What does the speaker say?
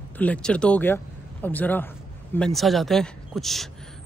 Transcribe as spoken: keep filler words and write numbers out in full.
तो लेक्चर तो हो गया, अब ज़रा मेंसा जाते हैं, कुछ।